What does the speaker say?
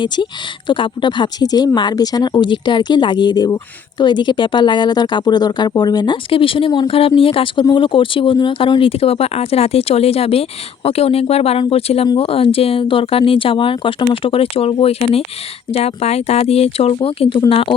নিয়েছি। তো কাপড়টা ভাবছি যে মার বিছানার ওই দিকটা আর কি লাগিয়ে দেবো। তো এদিকে পেপার লাগালে তো আর কাপড়ের দরকার পড়বে না। আজকে ভীষণই মন খারাপ নিয়ে কাজকর্মগুলো করছি বন্ধুরা, কারণ ঋতিকা বাবা আজ রাতে চলে যাবে। ওকে অনেকবার বারণ করছিলাম গো যে দরকার নেই যাওয়ার, কষ্ট মষ্ট করে চলবো, এখানে যা পাই তা দিয়ে চলবো, কিন্তু না।